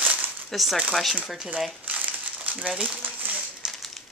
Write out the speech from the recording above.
This is our question for today. You ready?